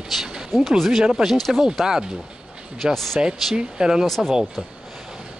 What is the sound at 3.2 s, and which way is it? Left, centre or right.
Speech, centre.